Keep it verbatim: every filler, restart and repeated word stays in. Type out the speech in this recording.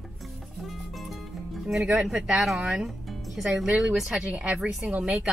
I'm gonna go ahead and put that on because I literally was touching every single makeup.